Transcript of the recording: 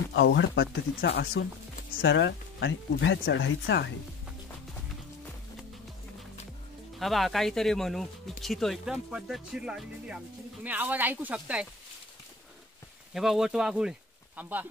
अवघड पद्धतीचा असून सरळ आणि उभ्या चढाईचा आहे. हा बा, काहीतरी म्हणू इच्छितोय. एकदम पद्धतशीर लागलेली आमची. तुम्ही आवाज ऐकू शकताय. हे बा, वट वाघुळे. थांबा.